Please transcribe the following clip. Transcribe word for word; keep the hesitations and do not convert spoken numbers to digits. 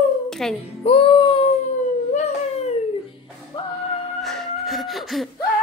Granny.